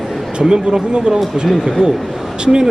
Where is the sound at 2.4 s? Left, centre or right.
Right.